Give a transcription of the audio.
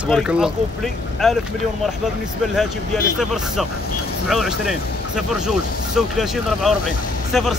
تبارك الله. Accoupli 1000 مليون مرحبا. بالنسبة للهاتف ديالي 06 27 02 36 44 0.